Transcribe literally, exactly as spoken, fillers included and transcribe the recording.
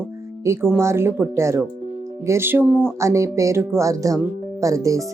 ఈ కుమారులు పుట్టారు. గెర్షోము అనే పేరుకు అర్థం పరదేశి.